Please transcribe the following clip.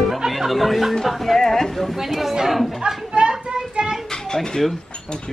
Want me in the light? Yeah. Happy birthday, Dave. Thank you. Thank you.